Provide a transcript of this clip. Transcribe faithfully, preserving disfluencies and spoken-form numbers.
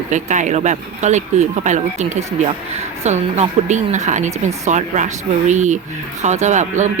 ใกล้ๆแล้วแบบก็เลยกลืนเข้าไปแล้วก็กินแค่ชิ้นเดียว ส่วนน้องพุดดิ้งนะคะ อันนี้จะเป็นซอสราสเบอร์รี่เขาจะแบบเริ่ม